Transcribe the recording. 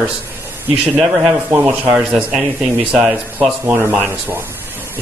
You should never have a formal charge that's anything besides +1 or -1.